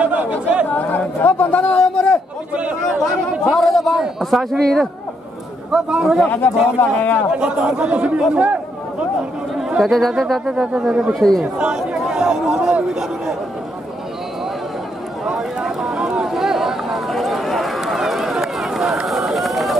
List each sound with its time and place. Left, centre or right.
0.0 s chatter: right
0.7 s speech: left
1.8 s a man's voice: centre
3.5 s a man's voice: centre
5.7 s a man's voice: centre
6.8 s speech: left
7.3 s speech: centre
9.8 s a man's voice: centre
11.1 s a man's voice: centre
11.5 s speech: right
15.2 s a sound: centre
19.0 s run: centre